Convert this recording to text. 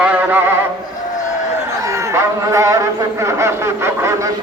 না। বাংলার ইতিহাসে যখন।